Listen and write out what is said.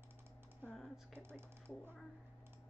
Let's get like 4.